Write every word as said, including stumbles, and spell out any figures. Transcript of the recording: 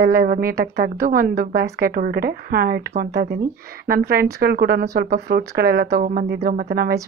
ಎಲ್ಲ ಇವಾಗ ನೀಟಾಗಿ ತೆಗೆದು ಒಂದು ಬ್ಯಾಸ್ಕೆಟ್ ಒಳಗಡೆ ಇಟ್ಕೊತಾ ಇದ್ದೀನಿ. ನನ್ನ ಫ್ರೆಂಡ್ಸ್ಗಳು ಕೂಡ ಸ್ವಲ್ಪ ಫ್ರೂಟ್ಸ್ಗಳೆಲ್ಲ ತೊಗೊಂಬಂದಿದ್ರು, ಮತ್ತು ನಾವು ವೆಜ್.